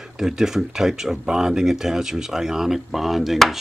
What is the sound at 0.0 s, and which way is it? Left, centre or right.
Speech, centre.